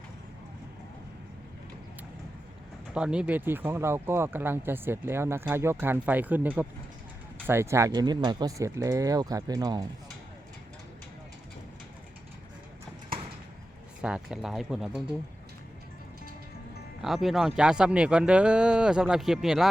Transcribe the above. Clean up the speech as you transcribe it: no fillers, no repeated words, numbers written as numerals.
ตอนนี้เวทีของเราก็กำลังจะเสร็จแล้วนะคะ ยกคานไฟขึ้นนี่ก็ใส่ฉากอีกนิดหน่อยก็เสร็จแล้วค่ะพี่น้อง สาดกันหลายพุ่นนะเบิ่งดู เอาพี่น้องจ๋า ส่ำนี้ก่อนเด้อ สำหรับคลิปนี้ลา